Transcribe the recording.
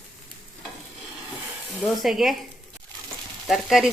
ದೋಸೆಗೆ ತರಕಾರಿ.